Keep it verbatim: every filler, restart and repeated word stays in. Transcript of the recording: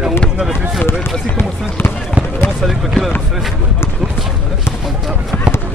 Una defensa de red, así como están. Vamos a salir cualquiera de los tres.